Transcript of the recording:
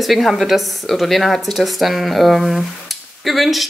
Deswegen haben wir das, oder Lena hat sich das dann gewünscht.